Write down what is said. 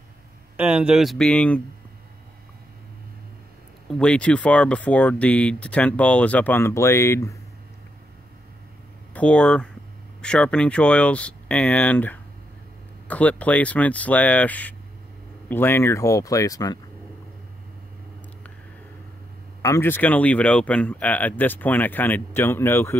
And those being way too far before the detent ball is up on the blade, poor sharpening choils, and clip placement slash lanyard hole placement. I'm just going to leave it open. At this point, I kind of don't know who